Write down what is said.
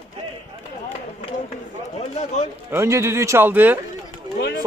Önce düdüğü çaldı.